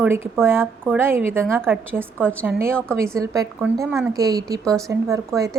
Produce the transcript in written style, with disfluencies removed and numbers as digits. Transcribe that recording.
ఉడికిపోయాక కూడా ఈ విధంగా కట్ చేసుకోవచ్చండి. ఒక విజిల్ పెట్టుకుంటే మనకి 80% వరకు అయితే.